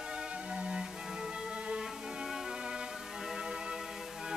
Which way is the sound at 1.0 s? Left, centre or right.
Centre.